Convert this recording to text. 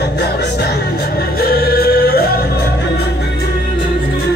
Wanna stop.